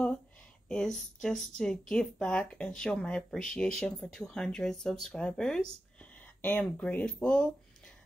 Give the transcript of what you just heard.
Is just to give back and show my appreciation for 200 subscribers. I am grateful.